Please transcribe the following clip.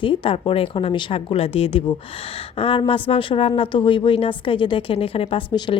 তারপরে এখন আমি শাকগুলা দিয়ে দিব। আর মাছ মাংস রান্না তো হইবই না আজকে। যে দেখেন এখানে পাঁচমিশালি।